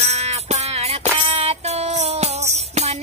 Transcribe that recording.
માખણ ખાતો. મને.